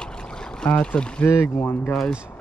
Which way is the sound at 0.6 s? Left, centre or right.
Left.